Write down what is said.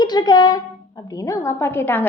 இருக்க அப்படின்னு அவங்க அப்பா கேட்டாங்க.